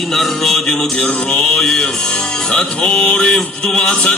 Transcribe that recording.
На родину героев, которым в 20.